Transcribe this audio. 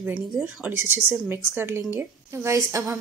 Vinegar और इसे अच्छे से मिक्स कर लेंगे। तो गाइस अब हम